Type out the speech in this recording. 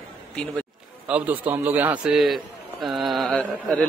3 बजे। अब दोस्तों हम लोग यहाँ से रेल।